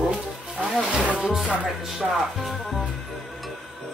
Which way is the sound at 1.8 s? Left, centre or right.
Centre.